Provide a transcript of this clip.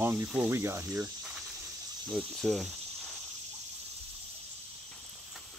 Long before we got here. But.